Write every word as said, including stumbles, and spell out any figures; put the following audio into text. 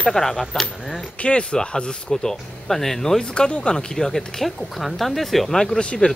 だから上がったんだね。ケースは外すこと。やっぱね、ノイズかどうかの切り分けって結構簡単ですよ。マイクロシーベル。